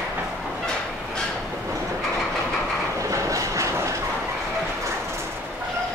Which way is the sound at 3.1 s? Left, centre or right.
Right.